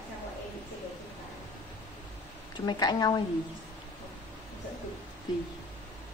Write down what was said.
Chúng mày cãi nhau hay gì? Gì?